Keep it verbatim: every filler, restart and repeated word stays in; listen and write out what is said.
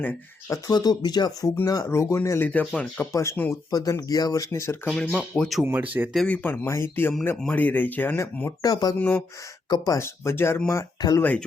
અથવા તો બીજા ફૂગના રોગોને લીધે પણ કપાસનું ઉત્પાદન ગયા વર્ષની સરખામણીમાં ઓછું મળશે તેવી પણ માહિતી અમને મળી રહી છે અને મોટાભાગનો કપાસ બજારમાં ઠલવાઈ.